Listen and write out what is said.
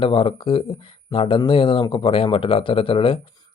Work നടന്നു എന്ന് നമുക്ക് പറയാൻ പറ്റില്ല. അത്തരത്തിലുള്ള.